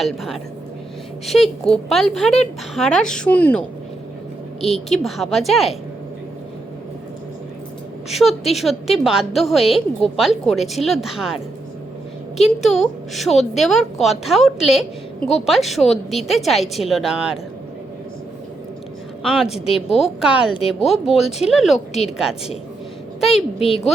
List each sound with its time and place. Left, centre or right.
0.0 s a woman's voice: centre
4.7 s a woman's voice: centre
8.1 s a woman's voice: centre
12.4 s a woman's voice: centre
13.3 s a woman's voice: left
13.6 s a woman's voice: centre
19.3 s a woman's voice: centre
23.3 s a woman's voice: centre